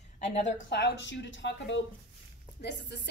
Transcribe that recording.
Another cloud shoe to talk about. This is the